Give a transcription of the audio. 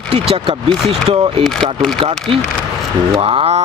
চাকা বিশিষ্ট এই কার্টুন কারটি।